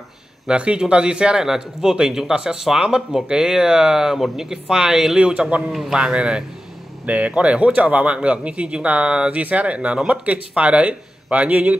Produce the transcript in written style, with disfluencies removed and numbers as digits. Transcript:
Là khi chúng ta reset này là vô tình chúng ta sẽ xóa mất một những cái file lưu trong con vàng này này để có thể hỗ trợ vào mạng được. Nhưng khi chúng ta reset ấy là nó mất cái file đấy. Và như những